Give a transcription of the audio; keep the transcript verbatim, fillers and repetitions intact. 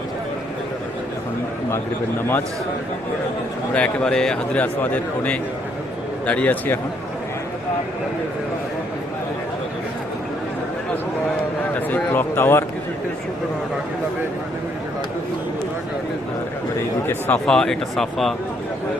এখন মাগরিবের নামাজ। আমরা একেবারে হাজরে আসওয়াদের কোণে দাঁড়িয়ে আছি এখন। এটা সেই ক্লক টাওয়ার। আর এইদিকে সাফা, এটা সাফা।